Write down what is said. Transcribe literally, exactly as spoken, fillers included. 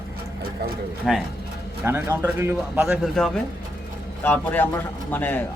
হ্যাঁ, গানের কাউন্টারগুলো বাজায় ফেলতে হবে। তারপরে আমরা মানে।